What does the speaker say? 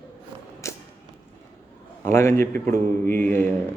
అలాగని చెప్పి ఇప్పుడు ఈ.